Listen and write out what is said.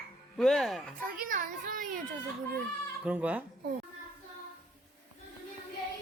왜? 자기는 안 사랑해줘서 그래. 그런 거야? 어.